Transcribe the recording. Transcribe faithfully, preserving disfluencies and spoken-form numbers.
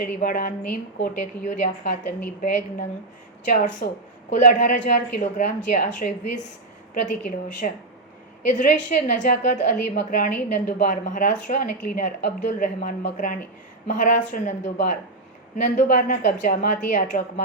સબસિડીવાળા નીમ coated urea ખાતરની bag નંગ ચારસો, કુલ અઢાર હજાર કિલોગ્રામ, જે આશરે વીસ પ્રતિ કિલો હશે. ઇદ્રેશ નજાકત અલી મકરાણી, નંદુરબાર, મહારાષ્ટ્ર અને ક્લીનર અબ્દુલ રહેમાન મકરાણી, મહારાષ્ટ્ર, નંદુરબાર નંદુબારના કબજામાંથી આ ટ્રકમાં.